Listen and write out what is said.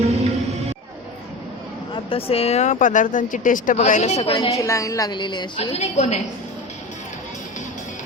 आता से पदार्थांची टेस्ट बघायला सगळ्यांची लाईन लागलेली आहे अशी. अजून एक कोण आहे?